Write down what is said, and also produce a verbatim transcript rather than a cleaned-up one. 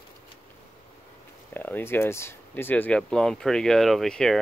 Yeah, these guys, these guys got blown pretty good over here.